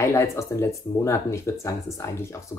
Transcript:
Highlights aus den letzten Monaten. Ich würde sagen, es ist eigentlich auch sogar